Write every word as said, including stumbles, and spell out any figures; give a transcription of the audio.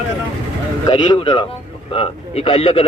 കരിയിൽ കൂട്ടണം. ആ, ഈ കല്ലൊക്കെ.